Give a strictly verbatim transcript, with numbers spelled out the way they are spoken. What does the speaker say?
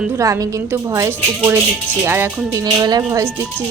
বন্ধুরা, আমি কিন্তু ভয়েস উপরে দিচ্ছি, আর এখন দিনের বেলায় ভয়েস দিচ্ছি।